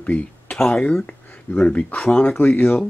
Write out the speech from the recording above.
Be tired. You're going to be chronically ill.